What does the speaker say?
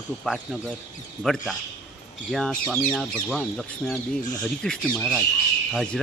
હતું પાટનગર વડતા, જ્યાં સ્વામિનારાયણ ભગવાન, લક્ષ્મીનારાયણ દેવ અને હરિકૃષ્ણ મહારાજ હાજરા.